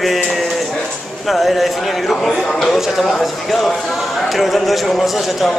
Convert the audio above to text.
Que nada, era definir el grupo, los dos ya estamos clasificados. Creo que tanto ellos como nosotros ya estábamos.